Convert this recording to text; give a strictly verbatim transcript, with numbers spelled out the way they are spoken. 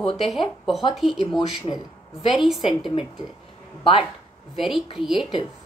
होते हैं बहुत ही emotional, very sentimental, but very creative.